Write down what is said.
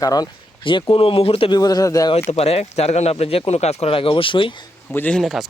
কারণ যে কোনো মুহূর্তে বিপদের সাথে দেখা হতে পারে, যার কারণে আপনি যে কোনো কাজ করার আগে অবশ্যই বুঝে শুনে কাজ।